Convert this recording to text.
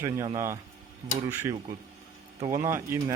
На ворушилку, то вона і не.